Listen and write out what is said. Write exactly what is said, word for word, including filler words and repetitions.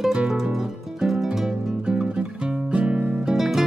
(no speech)